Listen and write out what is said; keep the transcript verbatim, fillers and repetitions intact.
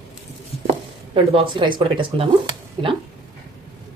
రెండు బాక్సులు రైస్ కూడా పెట్టేసుకుందాము ఇలా.